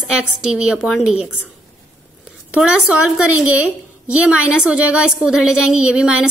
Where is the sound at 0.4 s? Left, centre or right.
Centre.